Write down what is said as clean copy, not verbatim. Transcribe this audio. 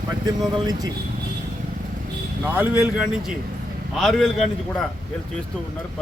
1800 నుంచి 4000 కాడి నుంచి 6000 కాడి నుంచి కూడా వీళ్ళు చేస్తూ ఉన్నారు.